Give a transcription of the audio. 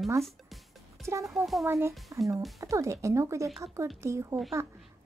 ます。こちらの方法はね、後で絵の具で描くっていう方が